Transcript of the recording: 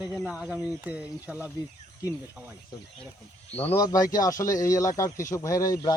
থেকে না আগামীতে ইনশাল্লাহ বীজ কিনবে সবাই এরকম। ধন্যবাদ ভাইকে। আসলে এই এলাকার কৃষক ভাইরা এই।